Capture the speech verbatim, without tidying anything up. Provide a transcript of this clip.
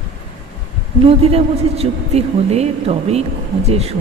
নদীরা বুঝি চুক্তি হলে তবেই খোঁজে।